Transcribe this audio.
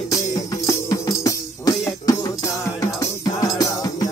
ও একটু দাঁড়াও দাঁড়াও।